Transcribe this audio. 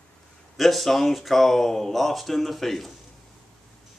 This song's called Lost in the Feeling.